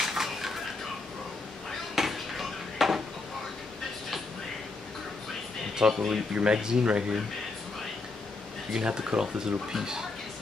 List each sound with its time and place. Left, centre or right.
0.0 s a sound: centre
2.0 s dishes: centre
5.8 s speech: centre
8.8 s speech: centre